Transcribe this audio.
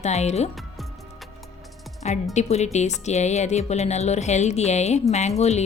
തൈര് അടിപൊളി ടേസ്റ്റിയായി, അതേപോലെ നല്ലൊരു ഹെൽത്തിയായി മാംഗോ.